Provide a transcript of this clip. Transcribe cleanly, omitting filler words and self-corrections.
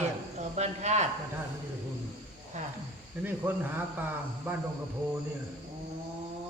เออบ้านธาตุ บ้านธาตุมิตรคุณ ค่ะ ทีนี้คนหาปลาบ้านดงกระโพเนี่ย อ๋อ